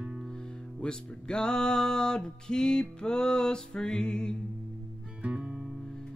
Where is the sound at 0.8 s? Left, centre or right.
Centre.